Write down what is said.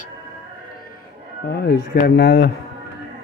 Oh, it's got another.